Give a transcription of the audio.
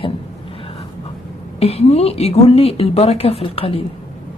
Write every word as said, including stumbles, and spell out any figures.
هني يقول لي البركة في القليل.